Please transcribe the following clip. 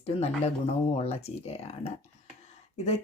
നല്ല ഗുണവുമുള്ള ചീരയാണ് ഇത്.